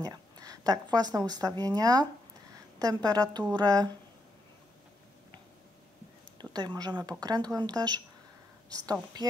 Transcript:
Tak, własne ustawienia, temperaturę. Tutaj możemy pokrętłem też. 105.